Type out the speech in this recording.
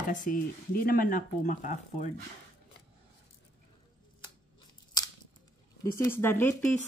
Kasi hindi naman ako maka-afford. This is the latest.